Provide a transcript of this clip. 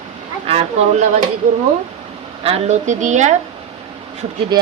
আর করলা ভাজি করবো, আর লতি দিয়া শুটকি দিয়া।